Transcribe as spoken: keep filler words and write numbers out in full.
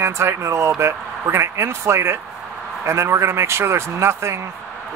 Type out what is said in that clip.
Hand tighten it a little bit. We're gonna inflate it, and then we're gonna make sure there's nothing